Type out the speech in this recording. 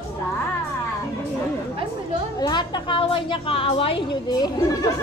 Ay, melon. Lahat na kaaway niya, kaawayin niyo din.